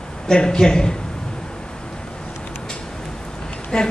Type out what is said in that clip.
Perché?